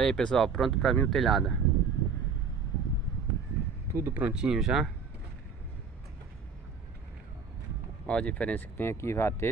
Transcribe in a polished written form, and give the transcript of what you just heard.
Aí, pessoal, pronto para vir o telhado. Tudo prontinho já. Olha a diferença que tem aqui, vai ter.